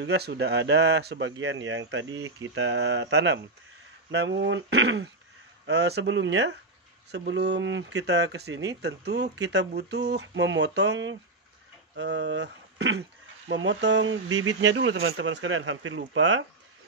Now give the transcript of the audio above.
Juga sudah ada sebagian yang tadi kita tanam. Namun sebelum kita ke sini tentu kita butuh memotong bibitnya dulu teman-teman sekalian. Hampir lupa.